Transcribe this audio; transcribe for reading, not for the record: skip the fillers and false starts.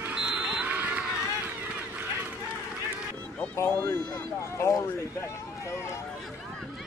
No, Paul Reed. Paul Reed.